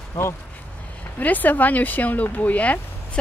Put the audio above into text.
No. W rysowaniu się lubuje.